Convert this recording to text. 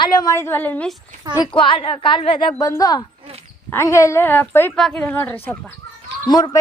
ಕಾಲುವೆ ಮಾಡಿದ್ವಲ್ಲ ಮಿಸ್, ಈ ಕಾಲುವೆದಾಗ ಬಂದು ಹಂಗೆ ಇಲ್ಲಿ ಪೈಪ್ ಹಾಕಿದ್ವಿ ನೋಡ್ರಿ, ಸ್ವಲ್ಪ ಮೂರು.